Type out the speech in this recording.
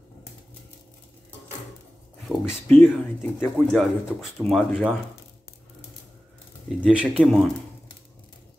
Fogo espirra, a gente tem que ter cuidado, eu tô acostumado já. E deixa queimando.